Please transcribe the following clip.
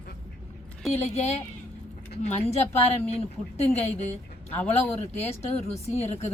இதுலேயே மஞ்சப்பாறை மீன் புட்டுங்க. இது அவ்வளோ ஒரு டேஸ்ட்டும் ருசியும் இருக்குது.